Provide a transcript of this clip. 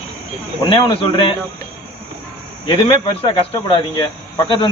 ஒன்னே ஒண்ணு சொல்றேன், எதுவுமே பெருசா கஷ்டப்படாதீங்க. பக்கத்துல.